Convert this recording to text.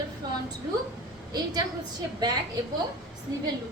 Front look, এইটা হচ্ছে back এবং স্লিভের লুক।